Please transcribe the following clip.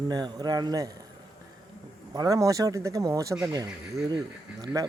പിന്നെ ഒരാളിനെ വളരെ മോശമായിട്ട്, ഇതൊക്കെ മോശം തന്നെയാണ്. ഇതൊരു നല്ല.